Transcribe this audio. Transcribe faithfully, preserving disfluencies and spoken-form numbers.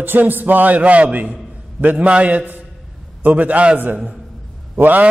تشمس باي رابي بدمايت وبتآزل.